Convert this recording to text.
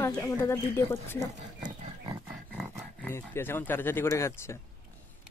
আমার দাদা ভিডিও করছিল। এখন চাটাচাটি করে খাচ্ছে।